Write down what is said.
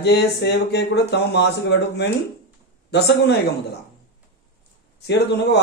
රජයේ සේවකයෙකුට තම මාසික වැටුප මෙන් දසගුණයක මුදලක් 3%ක.